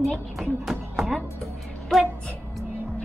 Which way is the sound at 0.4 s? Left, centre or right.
Centre.